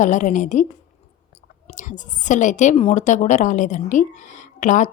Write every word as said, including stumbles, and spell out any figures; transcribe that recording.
Colour అనేది అస్సలు అయితే ముడత కూడా రాలేదండి క్లాత్.